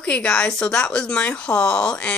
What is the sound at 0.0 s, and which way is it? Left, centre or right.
A woman's voice, centre.